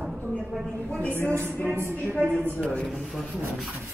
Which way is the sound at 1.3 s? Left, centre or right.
Right.